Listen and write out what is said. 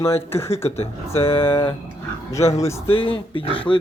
Навіть кихикати. Це вже глисти підійшли.